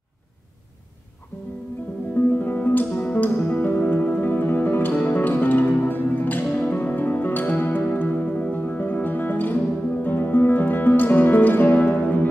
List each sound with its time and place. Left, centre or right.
2.3 s music: left